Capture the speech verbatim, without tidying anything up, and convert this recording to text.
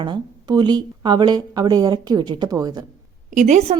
പുലി അവളെ അവിടെ ഇറക്കി വിട്ടിട്ട് പോയത്. ഇതേ.